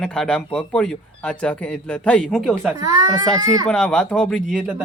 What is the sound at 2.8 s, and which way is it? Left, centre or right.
Speech, centre.